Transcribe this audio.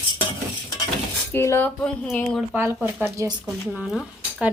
ఈలోపు నేను కూడా పాలకూర కట్ చేసుకుంటున్నాను. కట్.